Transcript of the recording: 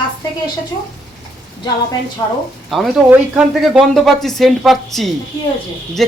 কাছ থেকে এসেছো, জামা প্যান্ট ছাড়ো। আমি তো ওইখান থেকে গন্ধ পাচ্ছি, সেন্ট পাচ্ছি। কি হয়েছে? যে।